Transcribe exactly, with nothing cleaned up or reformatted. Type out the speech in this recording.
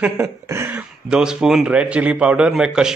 दो spoon red chilli powder. मैं कश्मीर।